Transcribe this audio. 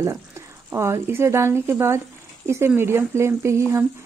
और इसे डालने के बाद इसे मीडियम फ्लेम पे ही हम